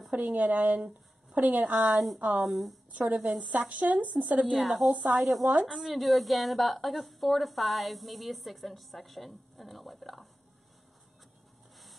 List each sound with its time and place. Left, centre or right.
0.1 s speech: right
2.4 s a woman's voice: centre
2.9 s a woman's voice: right
4.5 s a woman's voice: centre